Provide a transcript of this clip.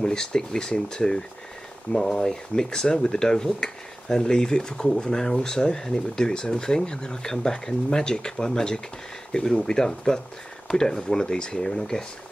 Normally stick this into my mixer with the dough hook and leave it for a quarter of an hour or so, and it would do its own thing, and then I'd come back and magic by magic it would all be done. But we don't have one of these here, and I guess